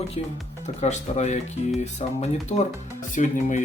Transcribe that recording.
Років, така ж стара, як і сам монітор. Сьогодні ми